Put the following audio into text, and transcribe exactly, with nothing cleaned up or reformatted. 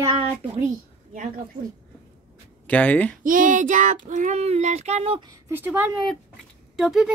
टोकरी यहाँ का फूल। क्या है ये? जब हम लड़का लोग फेस्टिवल में टोपी।